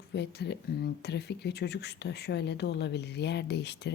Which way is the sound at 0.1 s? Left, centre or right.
Left.